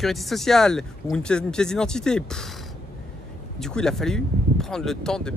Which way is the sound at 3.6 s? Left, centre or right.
Centre.